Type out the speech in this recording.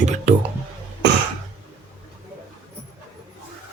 ಬಿಟ್ಟು.